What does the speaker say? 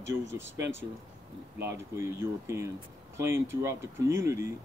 Joseph Spencer, logically a European, claimed throughout the community.